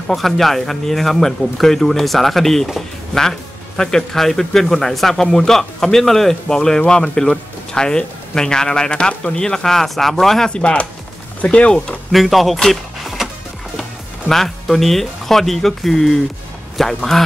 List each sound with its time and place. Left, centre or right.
0.1 s speech: centre
10.5 s speech: left
12.1 s speech: centre
13.0 s music: centre
14.3 s a man's voice: centre